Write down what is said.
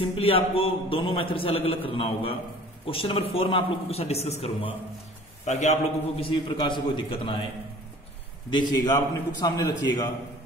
Simply आपको दोनों method से अलग अलग करना होगा। क्वेश्चन नंबर 4 मैं आप लोगों के साथ डिस्कस करूंगा ताकि आप लोगों को किसी भी प्रकार से कोई दिक्कत ना आए। देखिएगा, आप अपनी बुक सामने रखिएगा।